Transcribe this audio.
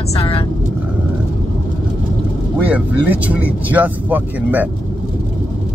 Sarah. We have literally just fucking met.